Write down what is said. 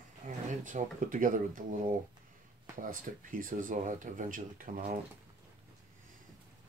Alright, it's all put together with the little plastic pieces. They'll have to eventually come out.